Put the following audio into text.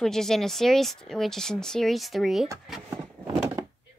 Which is in series 3.